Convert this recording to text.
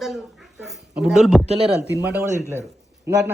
బుడ్డోళ్ళు బుక్తలేరు, వాళ్ళు తినమంటే కూడా తింటలేరు. ఇంకా.